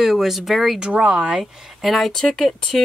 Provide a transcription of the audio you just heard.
Was very dry, and I took it to